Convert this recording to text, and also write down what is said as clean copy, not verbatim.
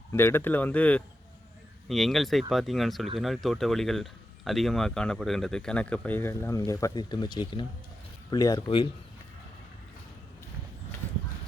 இந்த இடத்துல வந்து நீங்கள் எங்கள் சைட் பார்த்தீங்கன்னு சொல்லி சொன்னால் தோட்ட வழிகள் அதிகமாக காணப்படுகின்றது. கணக்கு பயிர்கள் எல்லாம் இங்கே பயிரிட்டு வச்சிருக்கணும். பிள்ளையார் கோயில்.